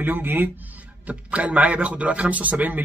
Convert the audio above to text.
مليون جنيه. انت بتتخيل معايا بياخد دلوقتي 75 مليون.